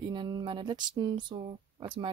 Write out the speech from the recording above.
Ihnen meine letzten, so, also meine